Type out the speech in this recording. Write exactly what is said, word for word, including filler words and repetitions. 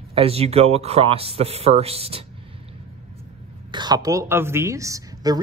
as you go across the first couple of these. The